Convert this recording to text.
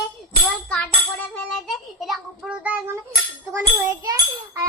জল কাটা করে ফেলেছে। এটা পুরোটা এখন একটুখানি হয়েছে। আর।